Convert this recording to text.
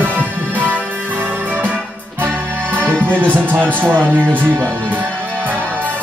They played this in Times Square on New Year's Eve, I believe.